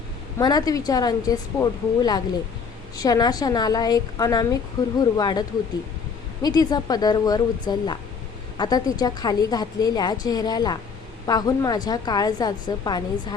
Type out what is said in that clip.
मनात विचारांचे स्फोट होऊ लागले. क्षणाक्षणाला एक अनामिक हुरहूर वाढत होती. मी तिचा पदर वर उचलला. आता तिच्या खाली घातलेल्या चेहऱ्याला पाहून माझ्या काळजाचं पाणी झालं.